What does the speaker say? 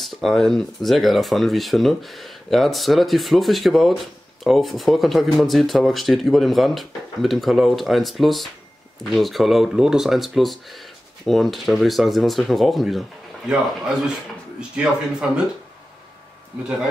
Ein sehr geiler Funnel, wie ich finde. Er hat es relativ fluffig gebaut, auf Vollkontakt, wie man sieht. Tabak steht über dem Rand mit dem Kaloud 1 Plus, das Kaloud Lotus 1 Plus. Und dann würde ich sagen, sehen wir uns gleich beim Rauchen wieder. Ja, also ich gehe auf jeden Fall mit. Mit der